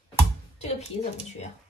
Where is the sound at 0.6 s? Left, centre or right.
Left.